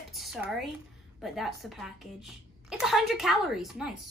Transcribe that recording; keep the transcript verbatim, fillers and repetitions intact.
Sorry, but that's the package. It's a hundred calories. Nice.